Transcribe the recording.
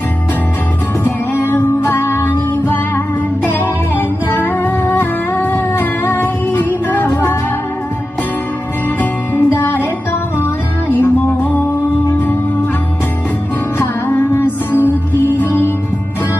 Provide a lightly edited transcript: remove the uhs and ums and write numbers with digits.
電話には出ない今は誰とも何も話す気に。